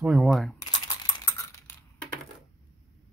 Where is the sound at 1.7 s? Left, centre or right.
Centre.